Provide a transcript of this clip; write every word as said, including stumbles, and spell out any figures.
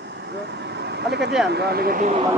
अलिकति हाम्रो अलिकति।